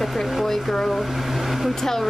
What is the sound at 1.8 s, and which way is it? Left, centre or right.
Speech, centre.